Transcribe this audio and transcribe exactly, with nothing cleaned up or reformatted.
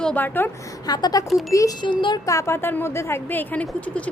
Button. হাতাটা খুবই সুন্দর কাপ হাতার মধ্যে থাকবে। এখানে কুচি কুচি।